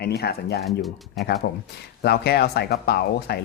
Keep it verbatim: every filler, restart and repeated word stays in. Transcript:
อันนี้หาสัญญาณอยู่นะครับผม เราแค่เอาใส่กระเป๋าใส่